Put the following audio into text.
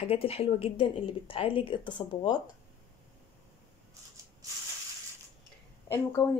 الحاجات الحلوة جدا اللي بتعالج التصبغات. المكون.